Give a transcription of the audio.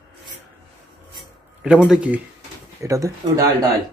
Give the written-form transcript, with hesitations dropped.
এটার মধ্যে কি? এটাতে? ও ডাল, ডাল।